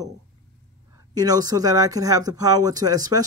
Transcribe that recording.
You know, so that I could have the power to, especially.